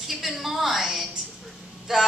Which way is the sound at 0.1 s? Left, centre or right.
Centre.